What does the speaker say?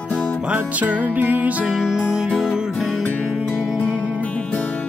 My eternity's in your hand.